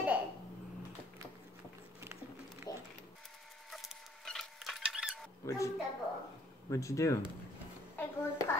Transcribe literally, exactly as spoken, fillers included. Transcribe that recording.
What'd you, What'd you do? I go.